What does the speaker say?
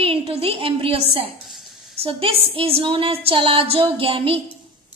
Into the embryo sac. So this is known as chalazogamy.